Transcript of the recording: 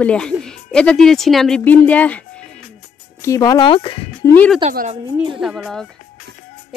यतातिर छिन् हाम्रो बिन्द्या के भलग, निरुता भलग, निरुता भलग।